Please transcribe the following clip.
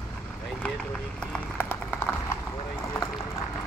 Vai indietro, Niki. Ancora indietro, Niki.